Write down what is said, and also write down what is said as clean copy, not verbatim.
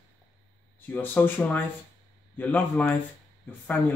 to your social life, your love life, your family.